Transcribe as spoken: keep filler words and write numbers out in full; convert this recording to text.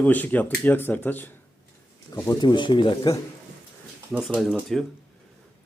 Bir ışık yaptık. Yak Sertaç. Kapatayım ışığı bir dakika. Nasıl aydınlatıyor?